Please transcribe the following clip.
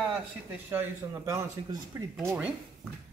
Sit there, show you on the balancing because it's pretty boring.